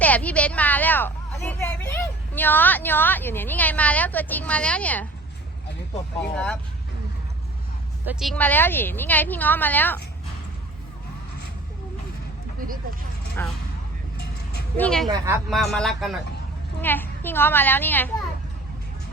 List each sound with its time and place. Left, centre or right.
0.0 s a woman's voice: centre
6.3 s a woman's voice: centre
8.0 s a woman's voice: centre
12.5 s a sound: right
13.4 s a woman's voice: centre
14.8 s a woman's voice: centre
15.0 s a woman's voice: centre